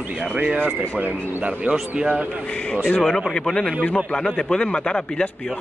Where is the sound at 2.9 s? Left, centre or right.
Centre.